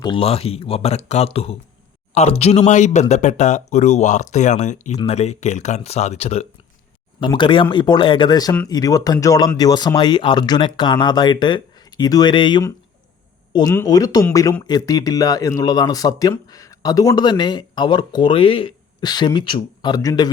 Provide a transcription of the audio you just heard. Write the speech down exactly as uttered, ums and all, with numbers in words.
അല്ലാഹി വബറക്കാത്തുഹു. അർജുനുമായി ബന്ധപ്പെട്ട ഒരു വാർത്തയാണ് ഇന്നലെ കേൾക്കാൻ സാധിച്ചത്. നമുക്കറിയാം, ഇപ്പോൾ ഏകദേശം ഇരുപത്തഞ്ചോളം ദിവസമായി അർജുനെ കാണാതായിട്ട് ഇതുവരെയും ഒന്ന് ഒരു തുമ്പിലും എത്തിയിട്ടില്ല എന്നുള്ളതാണ് സത്യം. അതുകൊണ്ട് തന്നെ അവർ കുറേ ശ്രമിച്ചു അർജുന്റെ.